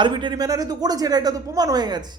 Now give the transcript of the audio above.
Arbitrary ম্যানারে তো করেছে, এটা তো প্রমাণ হয়ে গেছে।